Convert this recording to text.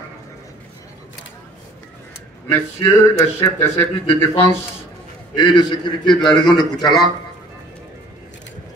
Messieurs les chefs des services de défense et de sécurité de la région de Koutiala,